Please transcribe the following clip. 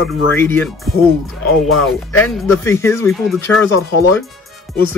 Radiant pulled. Oh wow. And the thing is, we pulled the Charizard Holo. Was